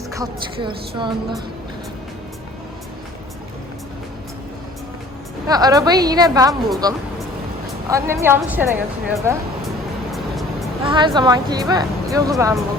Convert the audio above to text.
Kat çıkıyoruz şu anda. Ya arabayı yine ben buldum. Annem yanlış yere götürüyordu. Her zamanki gibi yolu ben buldum.